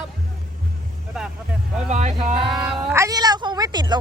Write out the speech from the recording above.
บ๊ายบายครับ บ๊ายบายครับ อันนี้เราคงไม่ติดหรอก